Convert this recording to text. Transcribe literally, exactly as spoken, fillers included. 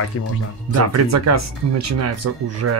Можно Да, зайти. Предзаказ начинается уже.